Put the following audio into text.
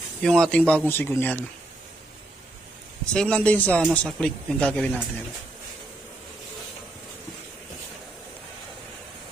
Yung ating bagong sigunyal. Same lang din sa click yung gagawin natin.